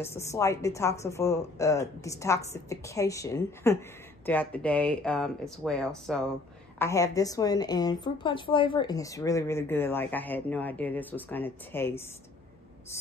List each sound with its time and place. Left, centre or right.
0.0 s a woman's voice: centre